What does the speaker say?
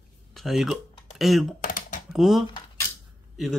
자, 이거 빼고 이거.